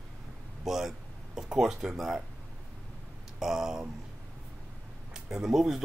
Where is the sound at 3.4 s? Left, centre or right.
Centre.